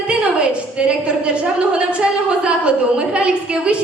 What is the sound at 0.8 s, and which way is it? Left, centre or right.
A woman's voice, centre.